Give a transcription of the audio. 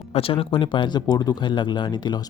अचानकपणे पायलचं पोट दुखायला लागलं आणि तिला.